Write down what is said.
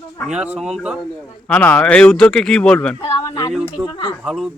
নিহার সামন্ত। না না, এই উদ্যোগকে কি বলবেন? এই উদ্যোগ খুব ভালো।